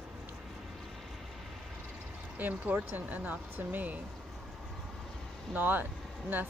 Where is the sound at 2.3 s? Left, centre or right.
Right.